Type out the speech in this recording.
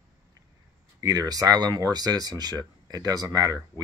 Either asylum or citizenship. It doesn't matter.